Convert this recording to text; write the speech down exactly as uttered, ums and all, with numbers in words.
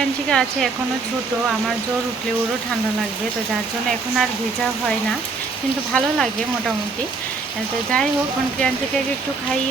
ক্রিয়াঞ্চিকা আছে এখনও ছোট, আমার জ্বর উঠলে ওরও ঠান্ডা লাগবে, তো যার জন্য এখন আর ভেজা হয় না, কিন্তু ভালো লাগে মোটামুটি। তো যাই হোক, এখন ক্রিয়াঞ্চিকাকে একটু খাইয়ে।